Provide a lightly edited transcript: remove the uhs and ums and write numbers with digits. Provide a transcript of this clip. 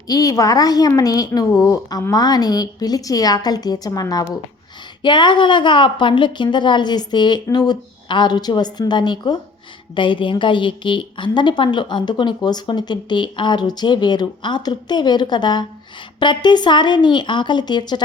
ఈ వారాహి అమ్మని నువ్వు అమ్మా అని పిలిచి ఆకలి తీర్చమన్నావు. ఎలాగలాగా ఆ పండ్లు కింద రాలు చేస్తే నువ్వు ఆ రుచి వస్తుందా నీకు? ధైర్యంగా ఎక్కి అందని పండ్లు అందుకుని కోసుకొని తింటే ఆ రుచే వేరు, ఆ తృప్తే వేరు కదా. ప్రతిసారి నీ ఆకలి తీర్చటం.